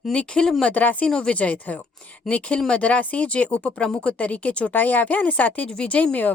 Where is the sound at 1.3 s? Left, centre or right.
Left.